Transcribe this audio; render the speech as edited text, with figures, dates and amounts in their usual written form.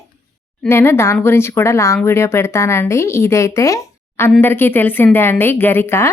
నేను దాని గురించి కూడా లాంగ్ వీడియో పెడతానండి. ఇదైతే అందరికీ తెలిసిందే అండి, గరిక.